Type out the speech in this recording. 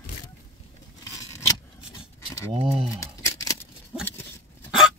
와.